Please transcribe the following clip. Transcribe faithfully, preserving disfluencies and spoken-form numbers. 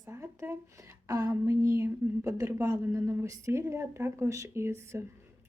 Мені подарували на новосілля також із.